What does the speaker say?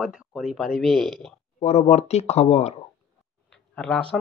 ମଧ୍ୟ କରିପାରିବେ। ପରବର୍ତ୍ତୀ ଖବର, ରାସନ।